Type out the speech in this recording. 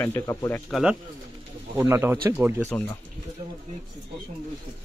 প্যান্টের কাপড় এক কালার, ওড়নাটা হচ্ছে গর্জিয়াস ওড়না।